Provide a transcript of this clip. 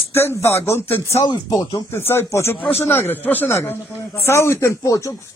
Ten wagon, ten cały pociąg, proszę nagrać, proszę nagrać. Cały ten pociąg.